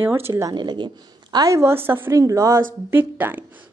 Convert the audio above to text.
और चिल्लाने लगे। I was suffering loss big time.